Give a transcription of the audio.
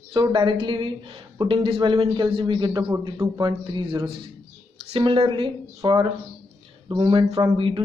So directly we putting this value in calci, we get the 42.306. Similarly, for the moment from B to